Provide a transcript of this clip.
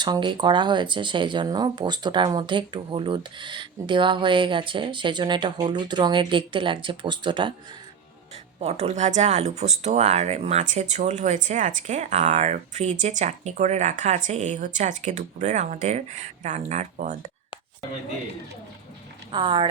সঙ্গেই করা হয়েছে, সেই জন্য পোস্তটার মধ্যে একটু হলুদ দেওয়া হয়ে গেছে, সেই জন্য এটা হলুদ রঙের দেখতে লাগছে পোস্তটা। পটল ভাজা, আলু পোস্ত আর মাছের ঝোল হয়েছে আজকে। আর ফ্রিজে চাটনি করে রাখা আছে। এই হচ্ছে আজকে দুপুরের আমাদের রান্নার পদ। আর।